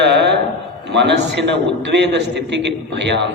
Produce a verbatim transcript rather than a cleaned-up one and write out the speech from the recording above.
ಮನಸ್ಸಿನ ಉದ್ವೇಗ ಸ್ಥಿತಿಗೆ ಭಯ.